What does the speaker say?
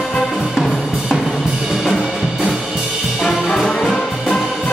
(no speech)